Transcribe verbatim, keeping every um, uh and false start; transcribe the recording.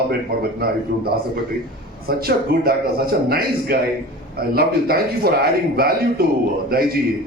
Collaborate ಮಾಡ್ಬೇಕು ನಾ ಇಬ್ರು ಅಂತ ಆಸೆ ಪಟ್ರಿ. Such a good actor, such a nice guy. I love you. Thank you for adding value to Daiji.